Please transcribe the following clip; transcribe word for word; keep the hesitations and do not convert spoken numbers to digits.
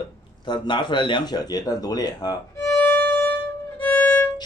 他拿出来两小节单独练哈。